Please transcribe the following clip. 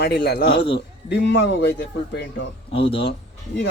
ಮಾಡಿಲ್ಲಲ್ಲ. ಹೌದು. ಡಿಮ್ ಆಗಿ ಹೋಗೈತೆ full paint. ಹೌದು. ಈಗ.